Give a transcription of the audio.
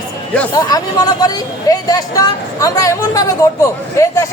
আমি মনে করি এই দেশটা আমরা এমনভাবে গড়বো, এই দেশে।